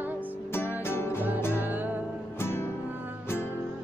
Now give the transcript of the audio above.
Me ayudará.